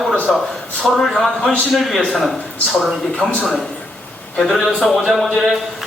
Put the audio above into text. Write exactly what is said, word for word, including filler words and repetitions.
으로서 서로를 향한 헌신을 위해서는 서로에게 겸손해야 돼요. 베드로전서 오 장 오 절에.